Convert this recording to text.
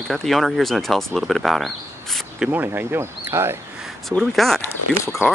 We got the owner here who's going to tell us a little bit about it. Good morning, how you doing? Hi. So what do we got? Beautiful car.